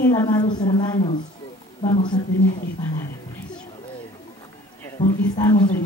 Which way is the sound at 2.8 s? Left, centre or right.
Centre.